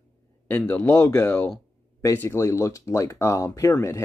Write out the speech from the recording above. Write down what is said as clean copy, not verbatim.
And the logo basically looked like Pyramid Head.